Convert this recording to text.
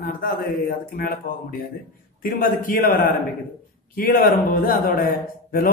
தான் அது அதுக்கு மேலே போக முடியாது. திரும்ப அது கீழே வர ஆரம்பிக்குது. கீழே வரும்போது அதோட